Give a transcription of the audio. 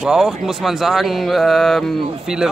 Braucht, muss man sagen. Viele